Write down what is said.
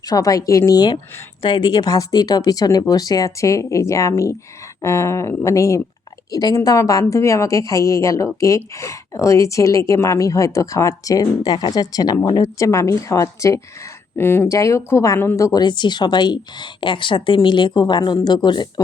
সবাইকে নিয়ে। তা এদিকে ভাস্তিটাও পিছনে বসে আছে। এই যে আমি, মানে এটা কিন্তু আমার বান্ধবী আমাকে খাইয়ে গেল কেক। ওই ছেলেকে মামি হয়তো খাওয়াচ্ছে, দেখা যাচ্ছে না, মনে হচ্ছে মামি খাওয়াচ্ছে। যাই হোক, খুব আনন্দ করেছি সবাই একসাথে মিলে, খুব আনন্দ করে।